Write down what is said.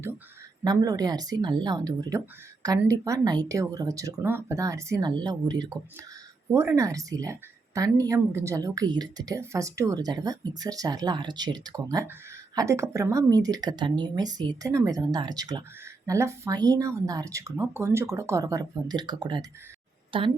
நம்மளுடைய அரிசி நல்லா வந்து ஊறிடும். கண்டிப்பாக நைட்டே ஊற வச்சுருக்கணும். அப்போ தான் அரிசி நல்லா ஊறியிருக்கும். ஊறின அரிசியில் தண்ணியை முடிஞ்ச அளவுக்கு இருத்துட்டு ஃபஸ்ட்டு ஒரு தடவை மிக்சர் ஜாரில் அரைச்சி எடுத்துக்கோங்க. அதுக்கப்புறமா மீதி இருக்க தண்ணியுமே சேர்த்து நம்ம இதை வந்து அரைச்சிக்கலாம். நல்லா ஃபைனாக வந்து அரைச்சிக்கணும். கொஞ்சம் கூட கொரகொரப்பு வந்து இருக்கக்கூடாது. தண்ணி.